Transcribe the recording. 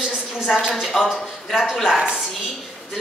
Wszystkim zacząć od gratulacji.